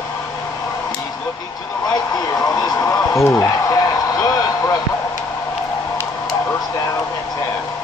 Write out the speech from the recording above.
He's looking to the right here on this throw. Oh. That catch good for a first down and 10.